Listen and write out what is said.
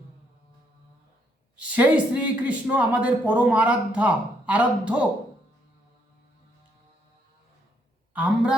সেই শ্রীকৃষ্ণ আমাদের পরম আরাধ্য। আমরা।